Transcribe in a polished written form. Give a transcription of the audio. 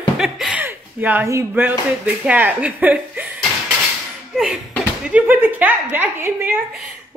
You all, he melted the cap. Did you put the cap back in there?